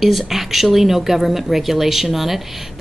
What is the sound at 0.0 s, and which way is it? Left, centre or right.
A woman's voice, centre.